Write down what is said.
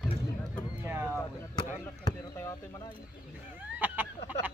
Pero tayo atoy manay.